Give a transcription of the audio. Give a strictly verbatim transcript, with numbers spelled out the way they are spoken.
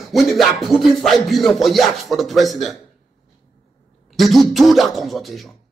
When they were approving five billion for yachts for the president? Did you do that consultation?